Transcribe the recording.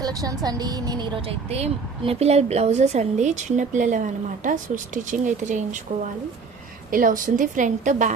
Collections అండి. నేను ఈరోజు అయితే చిన్నపిల్లల బ్లౌజెస్ అండి, చిన్నపిల్లలు అనమాట. సో స్టిచ్చింగ్ అయితే చేయించుకోవాలి. ఇలా వస్తుంది ఫ్రంట్ బ్యాక్.